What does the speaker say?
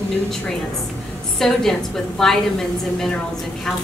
Nutrients, so dense with vitamins and minerals and calcium.